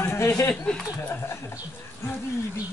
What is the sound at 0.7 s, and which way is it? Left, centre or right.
Speech, centre.